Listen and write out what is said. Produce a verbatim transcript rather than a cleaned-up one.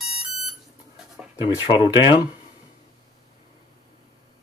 Then we throttle down.